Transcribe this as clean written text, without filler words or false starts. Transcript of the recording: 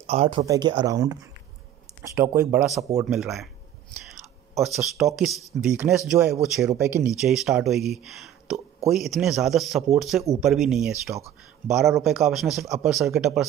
8 रुपये के around stock को एक बड़ा सपोर्ट मिल रहा है और स्टॉक की वीकनेस जो है वो 6 रुपये के नीचे ही स्टार्ट होएगी। तो कोई इतने ज़्यादा सपोर्ट से ऊपर भी नहीं है स्टॉक। 12 रुपये का इसने सिर्फ अपर सर्किट